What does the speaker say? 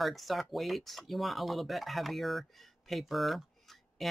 Cardstock weight. You want a little bit heavier paper.